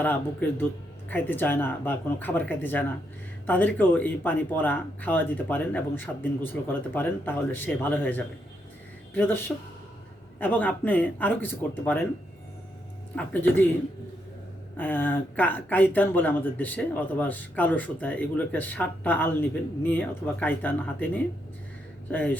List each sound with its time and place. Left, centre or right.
0.0 s speech: centre
10.4 s speech: centre
13.1 s speech: centre
14.8 s speech: centre